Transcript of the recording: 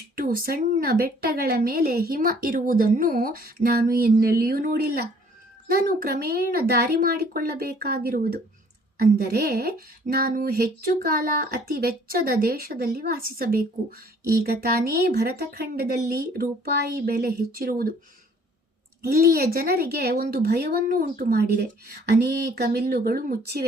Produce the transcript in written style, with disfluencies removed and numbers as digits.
ಇಷ್ಟು ಸಣ್ಣ ಬೆಟ್ಟಗಳ ಮೇಲೆ ಹಿಮ ಇರುವುದನ್ನು ನಾನು ಇನ್ನೆಲ್ಲಿಯೂ ನೋಡಿಲ್ಲ. ನಾನು ಕ್ರಮೇಣ ದಾರಿ ಮಾಡಿಕೊಳ್ಳಬೇಕಾಗಿರುವುದು. ಅಂದರೆ ನಾನು ಹೆಚ್ಚು ಕಾಲ ಅತಿ ವೆಚ್ಚದ ದೇಶದಲ್ಲಿ ವಾಸಿಸಬೇಕು. ಈಗ ತಾನೇ ಭರತಖಂಡದಲ್ಲಿ ರೂಪಾಯಿ ಬೆಲೆ ಹೆಚ್ಚಿರುವುದು ಇಲ್ಲಿಯ ಜನರಿಗೆ ಒಂದು ಭಯವನ್ನು ಉಂಟು ಮಾಡಿದೆ. ಅನೇಕ ಮಿಲ್ಲುಗಳು ಮುಚ್ಚಿವೆ.